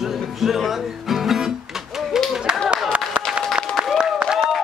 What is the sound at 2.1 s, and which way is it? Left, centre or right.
Clapping, centre.